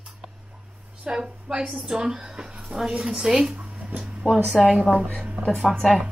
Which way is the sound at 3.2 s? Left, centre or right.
Centre.